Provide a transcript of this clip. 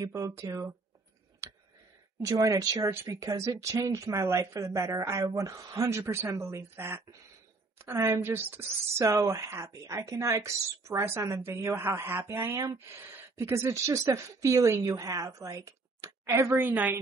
People to join a church because it changed my life for the better. I 100% believe that. And I am just so happy. I cannot express on the video how happy I am because it's just a feeling you have, like, every night.